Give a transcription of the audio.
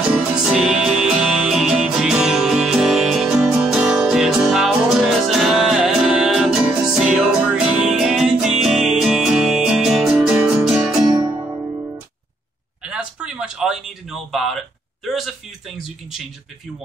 C, G. His power is F, C over E and D. And that's pretty much all you need to know about it. There is a few things you can change up if you want.